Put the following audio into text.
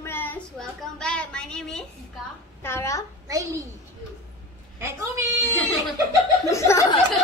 Welcome back. My name is Ika, Tara, Laili, and Umi.